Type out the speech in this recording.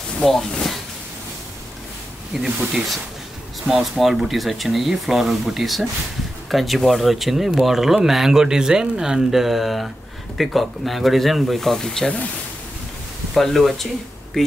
బాగుంది. ఇది బుటీస్, small small బుటీస్ వచ్చినాయి, ఫ్లోరల్ బుటీస్. కంచి బార్డర్ వచ్చింది. బార్డర్లో mango design and peacock, mango design peacock ఇచ్చారు. పళ్ళు వచ్చి.